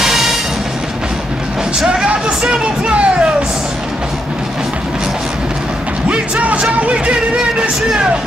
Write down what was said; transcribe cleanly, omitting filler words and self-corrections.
Check out the cymbal players. We told y'all we get it in this year.